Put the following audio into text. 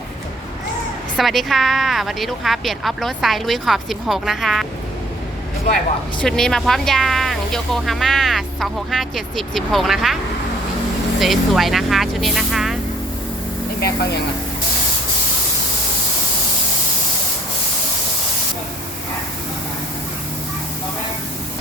สวัสดีค่ะ วันนี้ลูกค้าเปลี่ยนออฟโรดสายลุยขอบ 16 นะคะ เรียบร้อยบ่ ชุดนี้มาพร้อมยางโยโกฮาม่า265 70 16 นะคะ สวยๆนะคะ ชุดนี้นะคะ นี่แม็กเขายังอ่ะ